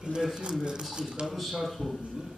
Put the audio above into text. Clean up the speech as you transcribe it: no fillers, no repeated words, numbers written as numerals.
Üretim ve istihdamın şart olduğunu.